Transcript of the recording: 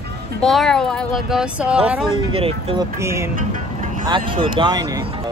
bar a while ago, so I don't. Hopefully we get a Philippine actual dining.